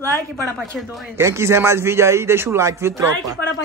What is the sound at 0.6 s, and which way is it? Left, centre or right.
Speech, centre.